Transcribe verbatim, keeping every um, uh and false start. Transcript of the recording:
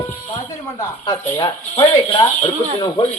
వాసరి మండ. అత్తయ్య. పోయి ఇక్కడ. అడుగుతున్నావు. పోయి.